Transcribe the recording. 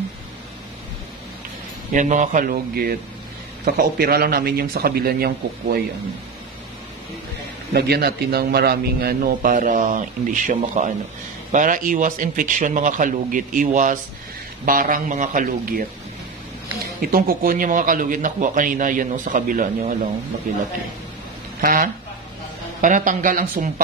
Yan mga kalugit. Kakaopera lang namin yung sa kabila niyang kuko ay ano. Lagyan natin ng maraming ano para hindi siya makaano. Para iwas infection mga kalugit, iwas barang mga kalugit. Itong kuko niya mga kalugit nakuha kanina yan oh, sa kabila niya, alam, laki-laki. Ha? Para tanggal ang sumpa.